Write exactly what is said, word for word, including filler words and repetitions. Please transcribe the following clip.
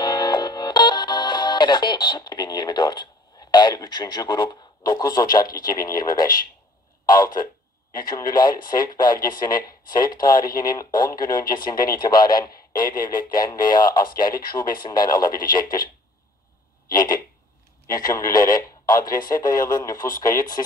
iki bin yirmi dört. Er üçüncü grup dokuz Ocak iki bin yirmi beş. altı. Yükümlüler sevk belgesini sevk tarihinin on gün öncesinden itibaren E-Devlet'ten veya askerlik şubesinden alabilecektir. yedi. Yükümlülere adrese dayalı nüfus kayıt sistemi